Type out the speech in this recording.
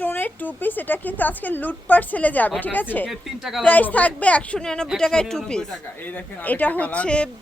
স্টোনের two piece, এটা কিন্তু আজকে লুটপাট সেলে যাবে, ঠিক আছে? তিনটা কালার। প্রাইস থাকবে 199 টাকায় টু পিস। এই দেখেন। এটা হচ্ছে।